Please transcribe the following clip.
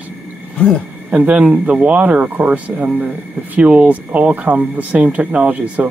And then the water, of course, and the fuels all come the same technology. So.